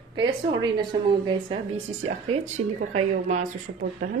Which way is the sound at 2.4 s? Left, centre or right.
Right.